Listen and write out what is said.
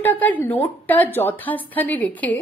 টাকার নোটটা যথাস্থানে রেখে।